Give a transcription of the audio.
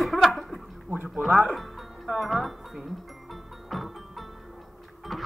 O de pular? Aham. Sim.